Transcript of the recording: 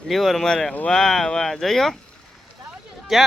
Liver મારે. વાહ વાહ, જોયો ક્યાં?